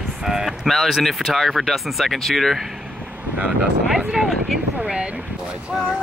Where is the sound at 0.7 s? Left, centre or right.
Centre.